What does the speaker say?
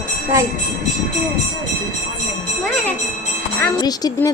তাই। বৃষ্টির দিনে।